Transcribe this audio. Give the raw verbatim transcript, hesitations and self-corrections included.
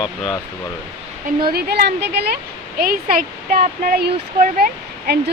আপনারা আসতে পারবেন। নদীতে নামতে গেলে এই সাইডটা আপনারা ইউজ করবেন। অ্যান্ড।